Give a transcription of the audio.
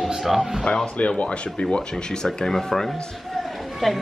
Stuff. I asked Leah what I should be watching. She said Game of Thrones. Game